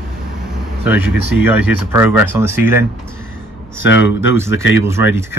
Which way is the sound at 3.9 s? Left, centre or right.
Left.